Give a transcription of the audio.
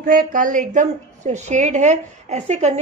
है, कल एकदम शेड है, ऐसे करने।